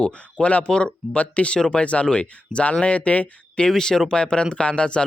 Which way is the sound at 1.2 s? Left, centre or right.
Left.